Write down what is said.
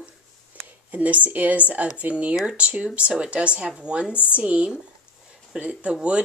And this is a veneer tube, so it does have one seam, but the wood